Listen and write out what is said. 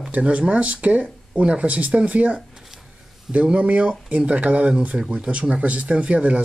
Que no es más que una resistencia de un ohmio intercalada en un circuito. Es una resistencia de las